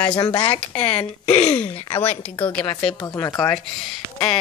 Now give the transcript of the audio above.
Guys, I'm back, and I went to go get my favorite Pokemon card, and.